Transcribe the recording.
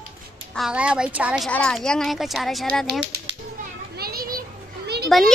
आ गया भाई चारा शारा आ गया, गाय का चारा शारा दें। बन।